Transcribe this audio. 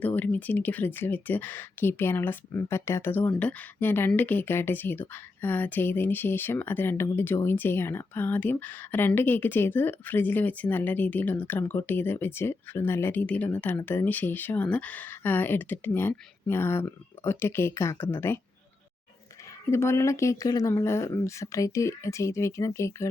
ഒരുമിച്ച് എനിക്ക് ഫ്രിഡ്ജിൽ വെച്ച് കീപ്പ് ചെയ്യാനുള്ള പറ്റാത്തത് കൊണ്ട് ഞാൻ രണ്ട് കേക്കായിട്ട് ചെയ്തു. ചെയ്തതിന് ശേഷം അത് രണ്ടും കൂടി ജോയിൻ ചെയ്യുകയാണ്. അപ്പോൾ ആദ്യം രണ്ട് കേക്ക് ചെയ്ത് ഫ്രിഡ്ജിൽ വെച്ച് നല്ല രീതിയിലൊന്ന് ക്രം കോട്ട് ചെയ്ത് വെച്ച് നല്ല രീതിയിലൊന്ന് തണുത്തതിന് ശേഷമാണ് എടുത്തിട്ട് ഞാൻ ഒറ്റ കേക്കാക്കുന്നത്. ഇതുപോലുള്ള കേക്കുകൾ നമ്മൾ സെപ്പറേറ്റ് ചെയ്ത് വെക്കുന്ന കേക്കുകൾ.